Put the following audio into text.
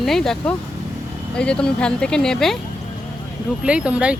নেই দেখো, এই যে তুমি ভ্যান থেকে নেবে, ঢুকলেই তোমরা এই